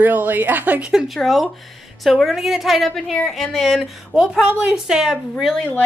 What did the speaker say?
Really out of control. So we're gonna get it tied up in here, and then we'll probably stay up really late.